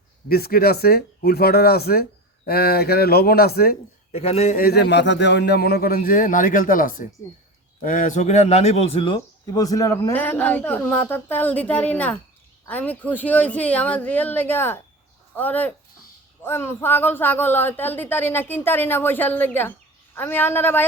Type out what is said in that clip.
Biscuit আছে, ফুল powder আছে, এখানে লবণ আছে, এখানে এই যে মাথা দেওয়া না মনে করেন যে নারিকেল তেল আছে। সকিনার নানি বলছিল, কি বলছিলেন আপনি? মাথার তেল দিতারি না, আমি খুশি হয়েছি আমার রিয়েল লেগা। ওরে ওই পাগল ছাগল, ওর তেল দিতারি না, কিনতারি না পয়সার লেগা। আমি আনারা ভাই।